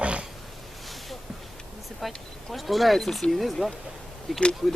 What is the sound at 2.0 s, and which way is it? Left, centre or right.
Speech, centre.